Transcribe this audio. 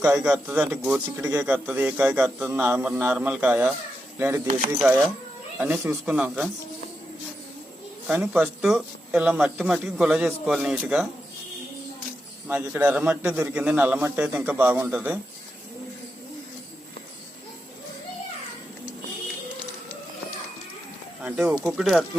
కాయ కాస్తుంది అంటే గోరుచిక్కుడుకాయ కాస్తుంది, ఏ కాయ కాస్తుంది, నార్మల్ కాయ లేదంటే దేశీ కాయ అన్నీ చూసుకున్నాం ఫ్రెండ్స్. కానీ ఫస్ట్ ఇలా మట్టికి గుల్ల చేసుకోవాలి నీట్గా. మాకు ఇక్కడ ఎర్రమట్టి దొరికింది, నల్ల మట్టి అయితే ఇంకా బాగుంటుంది. అంటే ఒక్కొక్కటి.